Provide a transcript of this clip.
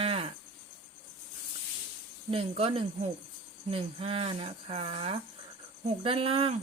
1ก็16 15นะคะ6ด้านล่าง